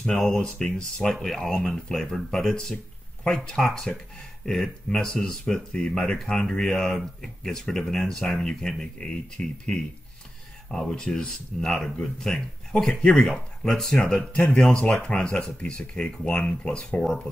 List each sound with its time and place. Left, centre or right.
0.0 s speech: centre
10.7 s speech: centre
14.3 s speech: centre